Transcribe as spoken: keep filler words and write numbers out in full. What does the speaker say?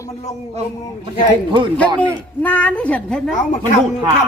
มันลงลง มันจะคุกพื้นก่อนนี่ นานที่เห็นเห็นนะ เอามัน มันหูด คำ